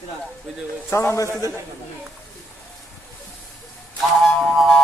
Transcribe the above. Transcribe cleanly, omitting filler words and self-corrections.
সালমান ভাই।